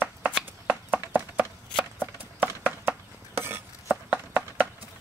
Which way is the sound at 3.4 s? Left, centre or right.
Right.